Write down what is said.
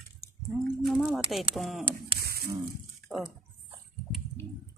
Namamatay itong. Oh.